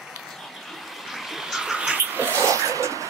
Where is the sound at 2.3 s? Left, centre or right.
Right.